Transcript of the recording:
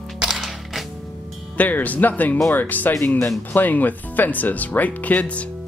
There's nothing more exciting than playing with fences, right kids?